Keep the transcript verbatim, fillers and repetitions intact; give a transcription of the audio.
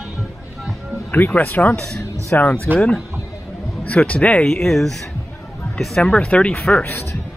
Greek restaurant, sounds good. So today is December thirty-first.